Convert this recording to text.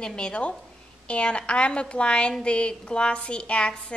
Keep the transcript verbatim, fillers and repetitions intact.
The middle, and I'm applying the glossy accent.